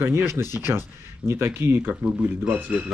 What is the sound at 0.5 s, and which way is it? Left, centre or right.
Speech, right.